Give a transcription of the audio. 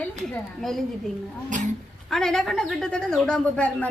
மெலிஞ்சிட்டீங்க. ஆனா எனக்கு என்ன கிட்டத்தட்ட இந்த உடம்பு பெருமை.